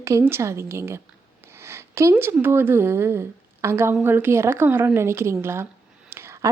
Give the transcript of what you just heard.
கெஞ்சாதீங்கங்க. கெஞ்சும்போது அங்கே அவங்களுக்கு இறக்கம் வரும்னு நினைக்கிறீங்களா?